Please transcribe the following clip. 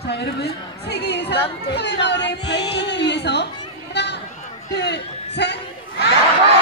자, 여러분, 세계유산 하회마을의 발전을 위해서 하나, 둘, 셋.